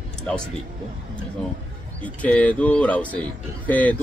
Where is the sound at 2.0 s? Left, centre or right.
Centre.